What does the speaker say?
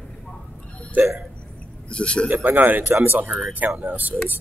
There. Is this it? Yep, I got it. I'm just on her account now, so it's